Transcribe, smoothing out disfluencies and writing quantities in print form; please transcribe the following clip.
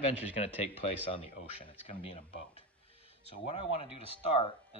Adventure is going to take place on the ocean. It's going to be in a boat. So what I want to do to start